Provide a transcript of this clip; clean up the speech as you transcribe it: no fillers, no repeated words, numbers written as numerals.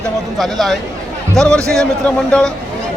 माध्यमातून झालेला आहे. दरवर्षी हे मित्रमंडळ.